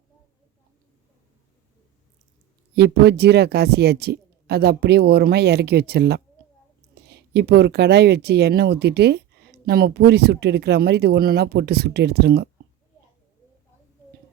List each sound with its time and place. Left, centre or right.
2.7 s a woman's voice: right